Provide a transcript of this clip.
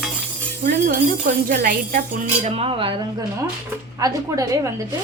உளுந்து வந்து கொஞ்சம் லைட்டாக பொன்னிறமாக வதங்கணும். அது கூடவே வந்துட்டு